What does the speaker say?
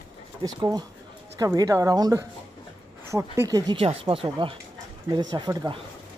इसका weight around 40 kg के आसपास होगा मेरे सेफर्ड का।